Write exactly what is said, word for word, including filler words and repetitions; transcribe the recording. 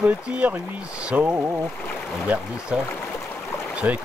Petit ruisseau. Regardez ça. Vous savez.